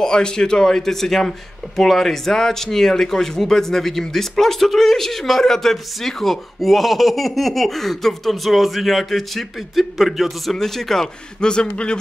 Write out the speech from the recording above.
A ještě to, a i teď se dělám polarizační, jelikož vůbec nevidím displej, co to je, ježišmarja, to je psycho, wow, to v tom jsou asi nějaké čipy, ty brďo, to jsem nečekal, no jsem úplně.